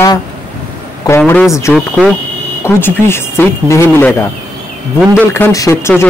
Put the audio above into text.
कांग्रेस जोट को कुछ भी सीट नहीं मिलेगा। बुंदेलखंड क्षेत्र जो।